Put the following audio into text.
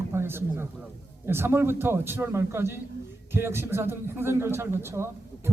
하겠습니다. 3월부터 7월 말까지 개혁심사 등 행정 절차를 거쳐.